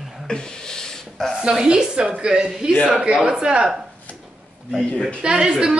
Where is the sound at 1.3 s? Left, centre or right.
Centre.